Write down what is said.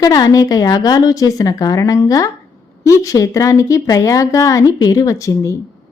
ఇక్కడ అనేక యాగాలు చేసిన కారణంగా ఈ క్షేత్రానికి ప్రయాగ అని పేరు వచ్చింది.